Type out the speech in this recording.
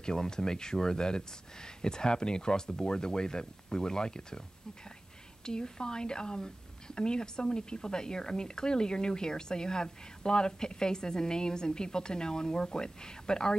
Curriculum to make sure that it's happening across the board the way that we would like it to. Okay. Do you find, I mean, you have so many people that you're, I mean, clearly you're new here, so you have a lot of faces and names and people to know and work with. But are